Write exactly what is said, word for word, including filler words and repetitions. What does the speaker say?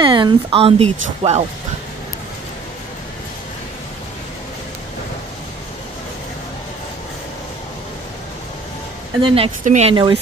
Ends on the twelfth. And then next to me, I know we